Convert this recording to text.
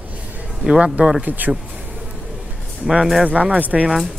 Eu adoro ketchup. Maionese lá nós tem lá.